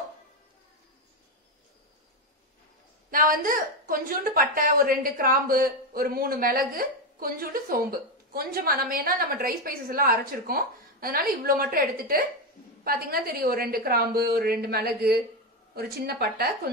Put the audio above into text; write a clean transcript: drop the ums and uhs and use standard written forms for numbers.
நான் வந்து கொஞ்சோண்டு பட்டை, ஒரு 2 கிராம்பு, ஒரு 3 மிளகு, கொஞ்சோண்டு சோம்பு, கொஞ்சமா. நம்ம ஏன்னா நம்ம ட்ரை ஸ்பைசஸ் எல்லாம் அரைச்சிருக்கோம், அதனால இவ்வளவு மட்டும் எடுத்துட்டு பாத்தீங்கன்னா தெரியும், ஒரு 2 கிராம்பு, ஒரு 2 மிளகு, ஒரு சின்ன பட்டை,